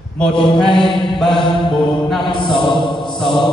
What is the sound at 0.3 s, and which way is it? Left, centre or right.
Mantra, centre.